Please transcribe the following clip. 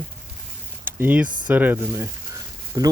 І зсередини.